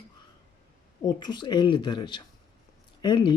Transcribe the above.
30, 50 derece. 50'yi